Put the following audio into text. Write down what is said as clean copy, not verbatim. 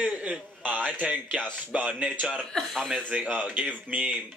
I think yes, nature amazing, give me.